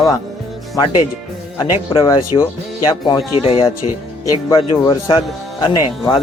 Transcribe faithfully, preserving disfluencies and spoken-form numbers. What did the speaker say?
માટે જ અનેક પ્રવાસીઓ ત્યાં પહોંચી રહ્યા છે. એક બાજુ વરસાદ અને વાદળ.